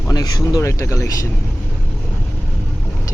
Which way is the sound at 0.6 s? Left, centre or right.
Left.